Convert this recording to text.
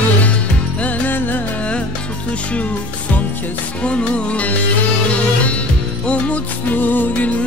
El ele tutuşup son kez konuştuk. O mutlu günler.